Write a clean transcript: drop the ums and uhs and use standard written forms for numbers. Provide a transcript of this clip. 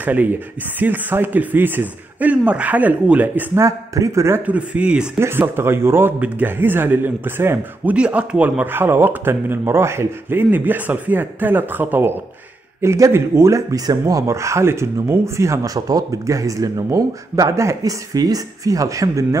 الخلية، ال cell cycle phases. المرحلة الأولى اسمها preparatory phase، بيحصل تغيرات بتجهزها للانقسام، ودي أطول مرحلة وقتا من المراحل لأن بيحصل فيها 3 خطوات. الجاب الأولى بيسموها مرحلة النمو، فيها نشاطات بتجهز للنمو. بعدها S phase فيها الحمض النووي.